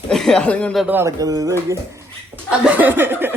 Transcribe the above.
അതും കൊണ്ടിട്ട് നടക്കുന്നത്. ഇത് നോക്കി. അതെ.